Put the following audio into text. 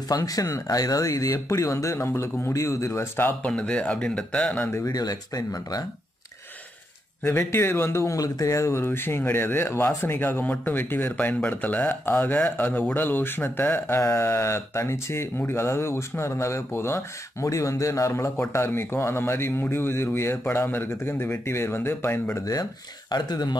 Function, அதாவது இது எப்படி வந்து நம்மளுக்கு முடி உதிர்வை ஸ்டாப் பண்ணுது அப்படின்றத நான் இந்த வீடியோவில் எக்ஸ்பிளைன் பண்ணுறேன். இந்த வெட்டி வேர் வந்து உங்களுக்கு தெரியாத ஒரு விஷயம் கிடையாது. வாசனைக்காக மட்டும் வெட்டி வேர் பயன்படுத்தலை. ஆக அந்த உடல் உஷ்ணத்தை தனிச்சு முடி, அதாவது உஷ்ணம் இருந்தாவே போதும் முடி வந்து நார்மலாக கொட்ட ஆரம்பிக்கும். அந்த மாதிரி முடி உதிர்வு ஏற்படாமல் இருக்கிறதுக்கு இந்த வெட்டி வேர் வந்து பயன்படுது. அடுத்தது.